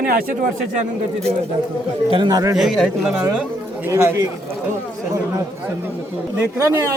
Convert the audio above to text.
आणि असेच वर्षाचे आनंदाचे दिवस दाखवतो. त्यांना नारळ आहे तुला नारळ. लेकराने.